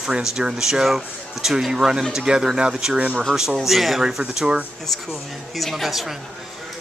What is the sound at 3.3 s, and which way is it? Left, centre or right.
Speech, centre.